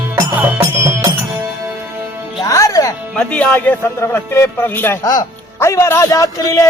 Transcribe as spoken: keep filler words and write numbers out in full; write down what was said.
யாரு? மதியாகிய சந்திரகுலத்திலே பிறந்த ஆ. ஐவராஜாக்களிலே.